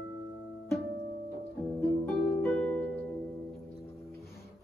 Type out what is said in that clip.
(no speech)